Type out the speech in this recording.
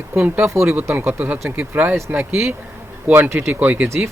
কোনটা পরিবর্তন করতে চাচ্ছেন, কি প্রাইস নাকি কোয়ান্টিটি কয় কেজি?